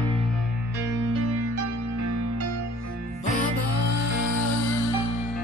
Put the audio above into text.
Mama.